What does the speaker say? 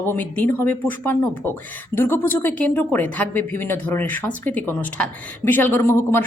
নবমীর দিন হবে পুষ্পান্ন ভোগ। দুর্গাপুজোকে কেন্দ্র করে থাকবে বিভিন্ন ধরনের সাংস্কৃতিক অনুষ্ঠান। বিশালগড় মহকুমার।